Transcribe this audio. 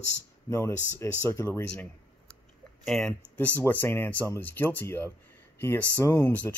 Known as circular reasoning. And this is what St. Anselm is guilty of. He assumes the